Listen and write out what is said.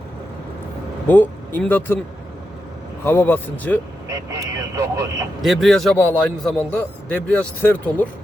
Bu imdatın hava basıncı. Metin 109. Debriyaja bağlı aynı zamanda. Debriyaj sert olur.